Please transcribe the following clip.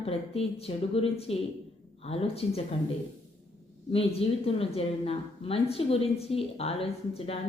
ప్రతి చెడు గురించి ఆలోచించకండి. మీ జీవితంలో జరిగిన మంచి గురించి ఆలోచించడానికి.